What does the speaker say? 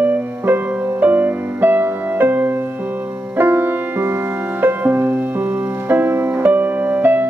(no speech)